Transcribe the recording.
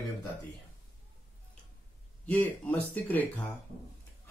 में बताती है। ये मस्तिष्क रेखा।